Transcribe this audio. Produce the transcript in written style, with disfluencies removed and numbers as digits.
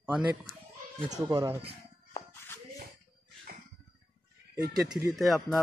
অনেক উঁচু করা আছে। 83-তে আপনার।